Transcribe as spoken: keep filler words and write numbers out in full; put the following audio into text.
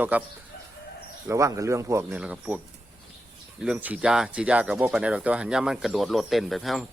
ยวกับ ระวังกับเรื่องพวกเนี่ยแหละครับพวก เรื่องฉีดยาฉีดยากับบ่ปานใดดอกแต่ว่าหันยามมันกระโดดโลดเต้นไปแพ้